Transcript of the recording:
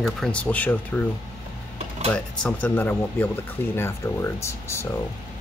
Fingerprints will show through, but it's something that I won't be able to clean afterwards, so.